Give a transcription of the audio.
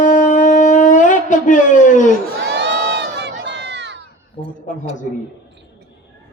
তাকবীর। মোহতারাম হাজিরিন।